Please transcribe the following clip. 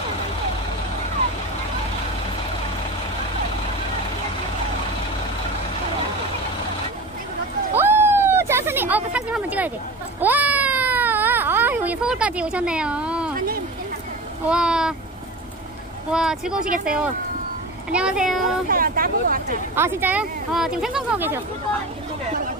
오, 자스님, 그 사진 한번 찍어야지. 와, 아유, 서울까지 오셨네요. 와, 와, 즐거우시겠어요. 안녕하세요. 아, 진짜요? 아, 지금 생방송하고 계셔.